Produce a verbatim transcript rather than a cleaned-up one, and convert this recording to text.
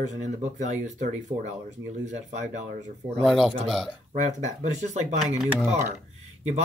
and then the book value is thirty-four dollars, and you lose that five dollars or four dollars. Right off the bat. Right off the bat. But it's just like buying a new Uh. car. You buy